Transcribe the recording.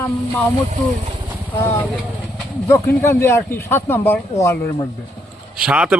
মাহমুদপুর দক্ষিণকান্দি আর কি 7 নম্বর ওয়ার্ডের মধ্যে। 7।